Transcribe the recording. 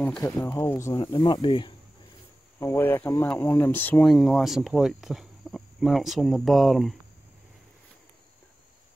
Want to cut no holes in it. There might be a way I can mount one of them swing license plate mounts on the bottom.